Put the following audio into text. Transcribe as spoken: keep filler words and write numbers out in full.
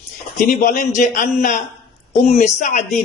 তিনি বলেন যে আন্না উম্মে সাদিন।